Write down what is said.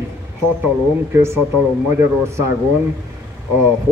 Hatalom, közhatalom Magyarországon a